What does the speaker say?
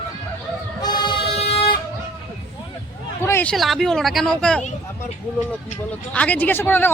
কোনো এসে লাভই হলো না। কেন ওকে আমার ভুল হলো কি বলতো? আগে জিজ্ঞাসা করে।